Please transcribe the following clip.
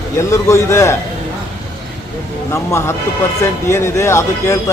ಎಲ್ಲರಿಗೂ ಇದೆ. ನಮ್ಮ 10% ಏನಿದೆ ಅದು ಕೇಳ್ತಾ.